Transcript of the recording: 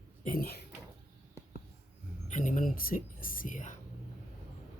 อันนี้มันเสีย